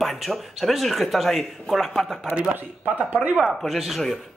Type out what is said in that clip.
Pancho. ¿Sabes? Es que estás ahí con las patas para arriba así. ¿Patas para arriba? Pues ese soy yo.